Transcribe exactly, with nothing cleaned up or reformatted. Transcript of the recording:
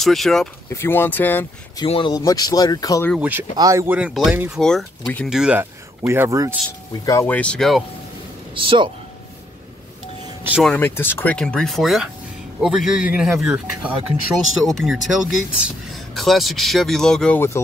Switch it up if you want tan, if you want a much lighter color, which I wouldn't blame you for, we can do that. We have routes, we've got ways to go. So, just wanna make this quick and brief for you. Over here, you're gonna have your uh, controls to open your tailgates. Classic Chevy logo with a